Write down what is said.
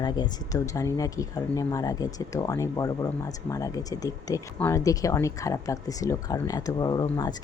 গেছে। তো জানি না কি কারণে মারা গেছে। তো অনেক বড় বড় মাছ মারা গেছে, দেখে অনেক খারাপ লাগতেছিল, কারণ এত বড় বড় মাছ।